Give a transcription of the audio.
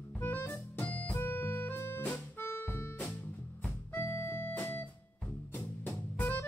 (no speech)